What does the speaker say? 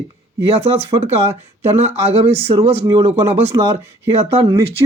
याचाच फटका त्यांना आगामी सर्वच निवडणुकांना बसणार हे आता निश्चित.